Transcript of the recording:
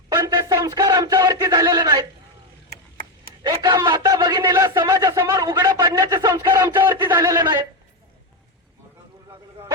पण ते संस्कार आमच्यावरती झालेले नाहीत. एका माता भगिनीला समाजासमोर उघडं पडण्याचे संस्कार आमच्यावरती झालेले नाहीत.